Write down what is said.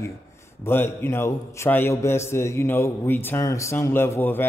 you. But, you know, try your best to, you know, return some level of